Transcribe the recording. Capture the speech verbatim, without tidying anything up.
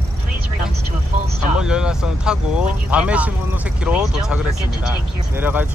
Please comes to a full stop. 간벌 연락선을 타고 밤의 시모노세키로 도착을 했습니다. 내려갈.